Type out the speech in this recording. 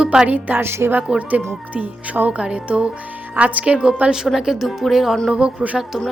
পারি তার সেবা করতে ভক্তি সহকারে। তো আজকের গোপাল সোনাকে দুপুরের অন্নভোগ প্রসাদ তোমরা